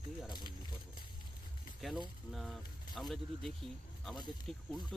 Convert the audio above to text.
আরাবল্লী পর্বত। কেন না আমরা যদি দেখি আমাদের ঠিক উল্টো।